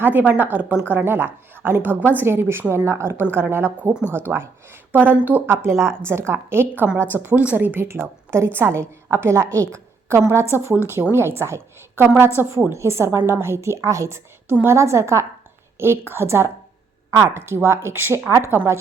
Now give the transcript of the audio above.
महादेवांना अर्पण करण्याला आणि भगवान श्रीहरी विष्णू यांना अर्पण करण्याला खूप महत्त्व आहे. परंतु आपल्याला जर का एक कमळाचं फूल जरी भेटलं तरी चालेल. आपल्याला एक कमळाचं फूल घेऊन यायचं आहे. कमळाचं फूल हे सर्वांना माहिती आहेच. तुम्हाला जर का 1008 किंवा 108 कमळाची